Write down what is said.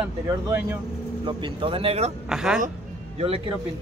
Anterior dueño lo pintó de negro. Ajá. Todo. Yo le quiero pintar.